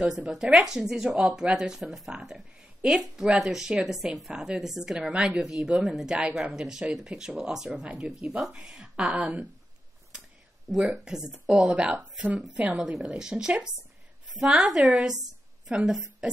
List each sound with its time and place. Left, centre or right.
0.3 s speech: centre
7.7 s speech: centre
10.8 s speech: centre
11.6 s speech: centre
12.7 s a woman's voice: centre